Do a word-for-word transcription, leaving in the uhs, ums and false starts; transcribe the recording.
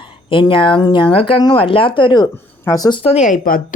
ഞങ്ങൾക്കങ്ങ് വല്ലാത്തൊരു അസ്വസ്ഥതയായി. പത്ത്.